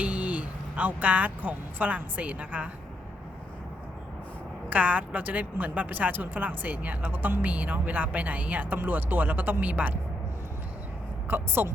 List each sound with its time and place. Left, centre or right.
0.0 s speech: right
4.7 s a woman's voice: right
11.3 s a woman's voice: right